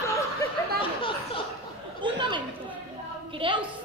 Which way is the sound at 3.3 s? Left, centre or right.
Centre.